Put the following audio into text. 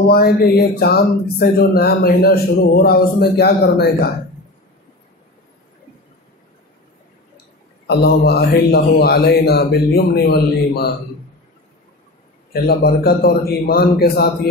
हुआ है कि ये चांद से जो नया महीना शुरू हो रहा है उसमें क्या करने का है। अल्लाहुम्मा अहिल्लहु अलैना बिल युम्नी वल ईमान, अल्लाह बरकत और ईमान के साथ ये।